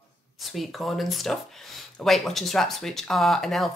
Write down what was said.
sweet corn and stuff. Weight Watchers wraps, which are an